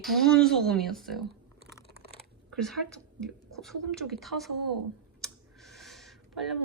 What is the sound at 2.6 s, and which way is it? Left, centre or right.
A woman's voice, centre.